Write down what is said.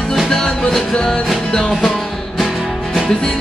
Automnes monotones d'enfants.